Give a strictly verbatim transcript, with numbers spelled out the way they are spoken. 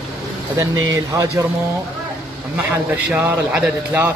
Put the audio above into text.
هذني الهاجرمو محل بشار، العدد ثلاثة.